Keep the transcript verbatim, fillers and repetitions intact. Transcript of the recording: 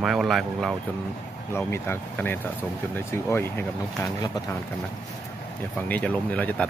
ไม้ออนไลน์ของเราจนเรามีตังคะแนนสะสมจนได้ซื้ออ้อยให้กับน้องช้างได้รับประทานกันนะ เดี๋ยวฝั่งนี้จะล้มเดี๋ยวเราจะตัด